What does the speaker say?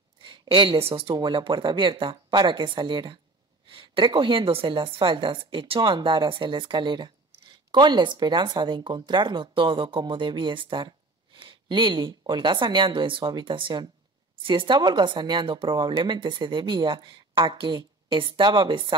Él le sostuvo la puerta abierta para que saliera. Recogiéndose las faldas, echó a andar hacia la escalera, con la esperanza de encontrarlo todo como debía estar. Lily holgazaneando en su habitación. Si estaba holgazaneando, probablemente se debía a que estaba besando.